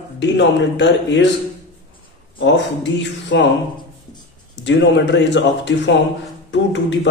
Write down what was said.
Denominator is of the form 2 to the